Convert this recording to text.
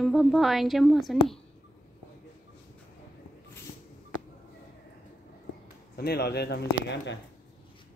Bò bò anh chơi mua số này. Số này là cho mình gì cái này.